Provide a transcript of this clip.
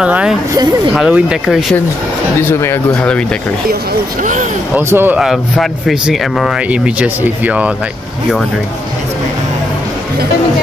Lie, Halloween decoration. This will make a good Halloween decoration. Also, front-facing MRI images if you're wondering.